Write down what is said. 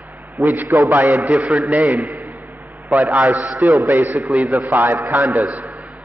which go by a different name, but are still basically the five khandhas.